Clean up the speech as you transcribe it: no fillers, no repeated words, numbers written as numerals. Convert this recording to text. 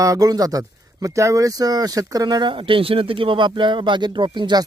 गळून जातात. मग त्यावेळेस शेतकऱ्यांना टेन्शन येतं की बाबा आपल्या बागेत ड्रॉपिंग जास्त.